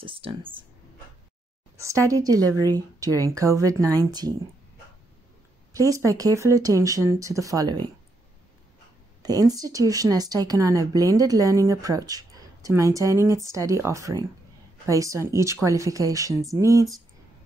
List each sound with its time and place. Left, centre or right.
0.0 s speech: right
1.8 s speech: centre
5.7 s speech: centre
9.2 s speech: centre